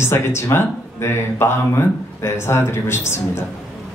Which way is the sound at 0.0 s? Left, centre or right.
Left.